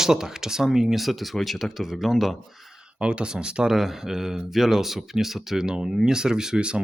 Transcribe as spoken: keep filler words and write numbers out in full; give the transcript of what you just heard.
Warsztatach. Czasami niestety, słuchajcie, tak to wygląda. Auta są stare, y, wiele osób niestety no, nie serwisuje.